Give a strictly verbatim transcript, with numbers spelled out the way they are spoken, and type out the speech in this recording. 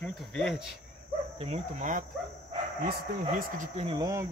Muito verde, tem muito mato. Isso tem um risco de pernilongo.